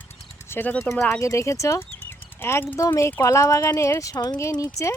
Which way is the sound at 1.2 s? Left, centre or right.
Left.